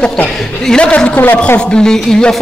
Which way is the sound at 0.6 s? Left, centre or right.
Centre.